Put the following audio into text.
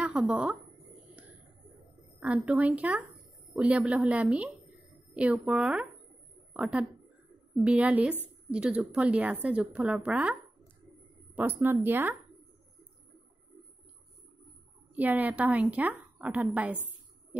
হ'ব। আনটো সংখ্যা উলিয়াবলৈ হ'লে আমি এই ওপৰৰ অৰ্থাৎ 42 যিটো যোগফল দিয়া আছে, যোগফলৰ পৰা প্ৰশ্নত দিয়া ইয়াৰে এটা সংখ্যা অৰ্থাৎ 22।